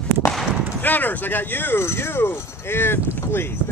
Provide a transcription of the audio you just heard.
Counters, I got you, you, and please.